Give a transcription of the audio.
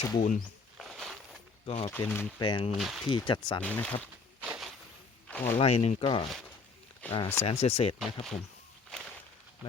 ชบูรณ์ ก็เป็นแปลงที่จัดสรรนะครับ ก็ไร่หนึ่งก็ แสนเศษๆนะครับผม